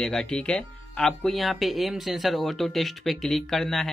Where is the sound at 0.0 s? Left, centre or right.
Centre.